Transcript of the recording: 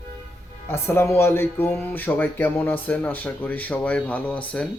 আসসালামু আলাইকুম, সবাই কেমন আছেন? আশা করি সবাই ভালো আছেন।